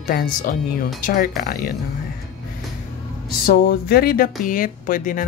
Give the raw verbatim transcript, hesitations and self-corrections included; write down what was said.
Depends on you. Char kaayo na. So, diri dapit, pwede na.